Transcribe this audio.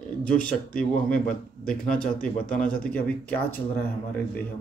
जो शक्ति वो हमें देखना चाहती है, बताना चाहती है कि अभी क्या चल रहा है हमारे देह।